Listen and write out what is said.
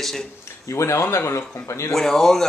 ¿Y buena onda con los compañeros? Buena onda.